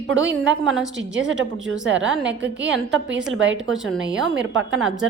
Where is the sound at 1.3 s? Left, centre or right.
Right.